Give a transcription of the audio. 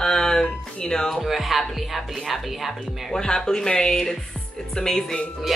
You know, we're happily, happily, happily, happily married. We're happily married. It's amazing.